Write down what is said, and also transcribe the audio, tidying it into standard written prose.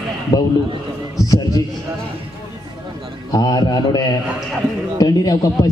ᱵᱟᱵᱞᱩ ᱥᱟᱨᱡᱤ। और नोडे टंडी रे ओका।